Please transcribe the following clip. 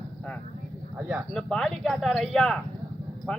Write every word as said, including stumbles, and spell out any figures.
ஆ. ஐயா. இன்னும் பாடி காட்டார் ஐயா.